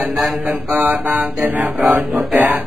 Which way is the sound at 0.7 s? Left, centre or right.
Right.